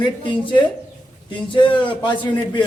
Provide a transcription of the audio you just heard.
300 305 unit.